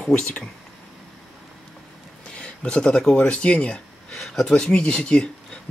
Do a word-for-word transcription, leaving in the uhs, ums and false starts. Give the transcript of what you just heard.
хвостиком. Высота такого растения от восьмидесяти.